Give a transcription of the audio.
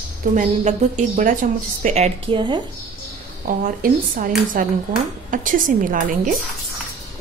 तो मैंने लगभग एक बड़ा चम्मच इस पर ऐड किया है और इन सारे मसालों को हम अच्छे से मिला लेंगे।